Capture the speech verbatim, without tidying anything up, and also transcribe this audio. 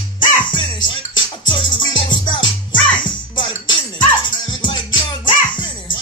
Left. Finished. I told you we won't stop. Right. By the business. Up. Like young with the business.